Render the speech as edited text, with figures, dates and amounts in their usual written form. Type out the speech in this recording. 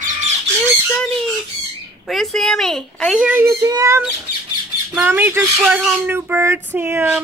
New sunnies. Where's Sammy? I hear you, Sam. Mommy just brought home new birds, Sam.